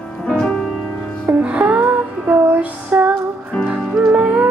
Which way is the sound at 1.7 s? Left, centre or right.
Right.